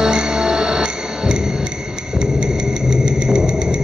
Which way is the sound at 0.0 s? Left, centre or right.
Centre.